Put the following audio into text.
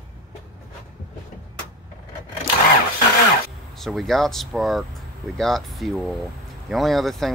So we got spark, we got fuel. The only other thing